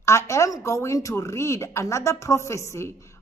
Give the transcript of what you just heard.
I am going to read another prophecy.